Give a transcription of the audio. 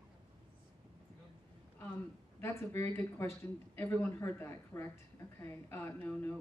That's a very good question. Everyone heard that, correct? Okay. No.